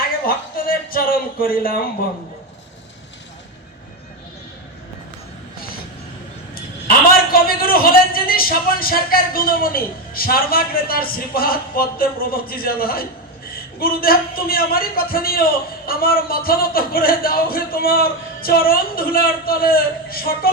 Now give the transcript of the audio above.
আগে ভক্তদের চরণ করিলাম বন্ধ। আমার কবিগুরু হলেন যিনি স্বপন সরকার গুণমণি, সর্বাগ্রে তার শ্রীপাদ পদ্মে প্রণতি জানাই। গুরুদেব তুমি আমারই কথা নিও, আমার মাথা নত করে দাও হে তোমার চরণ ধুলার তলে সকল।